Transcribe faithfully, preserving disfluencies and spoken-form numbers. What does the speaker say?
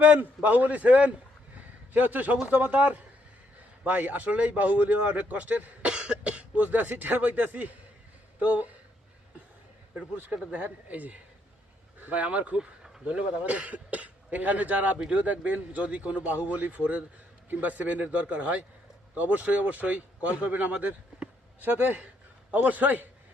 Baahubali seven, সে হচ্ছে সবুজ জমাদার। ভাই আসলেই বাহুবলী অনেক কষ্টের, বুঝতে টের পাইতেছি। তো একটু পুরস্কারটা দেখেন। এই যে ভাই, আমার খুব ধন্যবাদ আমাদের। এখানে যারা ভিডিও দেখবেন, যদি কোনো বাহুবলী ফোরের কিংবা সেভেনের দরকার হয় তো অবশ্যই অবশ্যই কল করবেন আমাদের সাথে অবশ্যই।